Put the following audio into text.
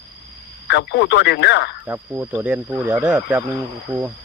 กับคู่ตัวเด่นเด้อ จับคู่ตัวเด่นปูเดี๋ยวเด้อแป๊บหนึงปู